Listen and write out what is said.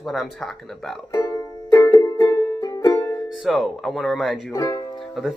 What I'm talking about. So, I want to remind you of the